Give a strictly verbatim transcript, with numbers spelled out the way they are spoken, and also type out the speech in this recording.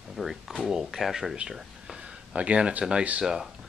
A very cool cash register. Again, it's a nice uh,